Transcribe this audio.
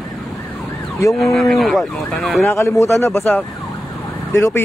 Yung Kinakalimutan na. Kinakalimutan na, basta tinupi.